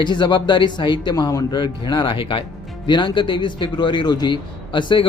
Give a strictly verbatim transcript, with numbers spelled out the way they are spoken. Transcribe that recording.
याची जबाबदारी साहित्य महामंडळ घेणार आहे काय? दिनांक तेवीस फेब्रुवारी रोजी असे.